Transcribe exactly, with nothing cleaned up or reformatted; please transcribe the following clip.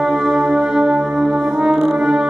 (no speech)